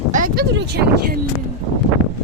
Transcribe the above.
Ayakta duruyor kendi kendine.